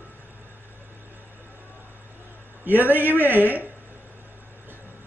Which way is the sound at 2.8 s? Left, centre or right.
Right.